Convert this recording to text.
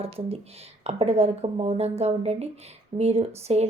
మారుతుంది. అప్పటి వరకు మౌనంగా ఉండండి. మీరు సేల్.